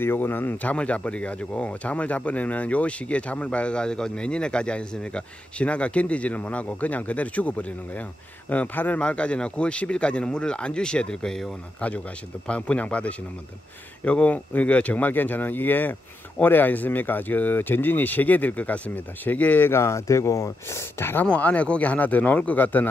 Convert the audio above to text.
요거는 잠을 자버려 가지고, 잠을 자버리면 요 시기에 잠을 봐가지고 내년에까지 아니습니까? 신화가 견디지를 못하고 그냥 그대로 죽어버리는 거예요. 8월 말까지는 9월 10일까지는 물을 안 주셔야 될 거예요. 요거는 가져가셔도 분양 받으시는 분들. 요거 이거 정말 괜찮은, 이게 올해 아니습니까? 그 전진이 3개 될 것 같습니다. 3개가 되고 잘하면 안에 고기 하나 더 나올 것 같은.